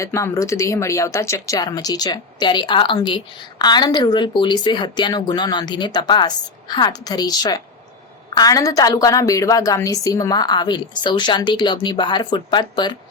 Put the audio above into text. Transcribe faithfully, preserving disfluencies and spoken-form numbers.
હાલતમાં મૃતદેહ મળી આવતા ચકચાર મચી છે. ત્યારે આ અંગે આણંદ રૂરલ પોલીસે હત્યાનો ગુનો નોંધીને તપાસ હાથ ધરી છે. આણંદ તાલુકાના બેડવા ગામની સીમમાં આવેલ સૌશાંતિ ક્લબની બહાર ફૂટપાથ પર.